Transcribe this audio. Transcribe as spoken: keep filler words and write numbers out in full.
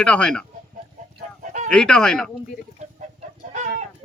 এটা হয় না, এইটা হয় না।